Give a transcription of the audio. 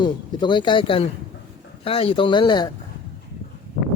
อยู่ตรงใกล้ๆกัน ใช่อยู่ตรงนั้นแหละ